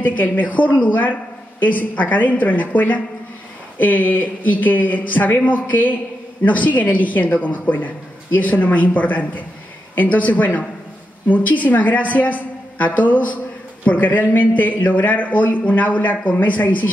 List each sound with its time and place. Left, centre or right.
0.0 s a man's voice: left